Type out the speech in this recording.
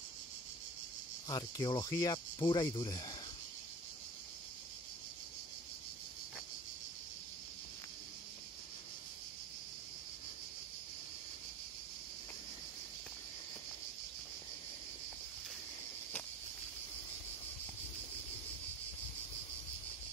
Arqueología pura y dura.